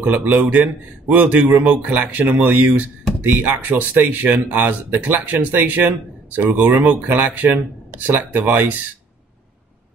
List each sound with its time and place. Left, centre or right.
0.0 s a man's voice: right